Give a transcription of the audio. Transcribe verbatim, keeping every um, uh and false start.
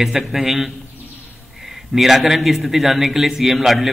सकते हैं। निराकरण की स्थिति जानने के लिए सीएम लाडली।